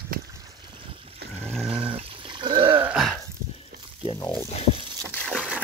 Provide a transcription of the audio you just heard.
Getting old.